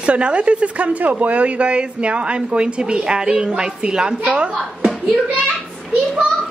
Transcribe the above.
So now that this has come to a boil, you guys, now I'm going to be adding my cilantro. Hear that, people?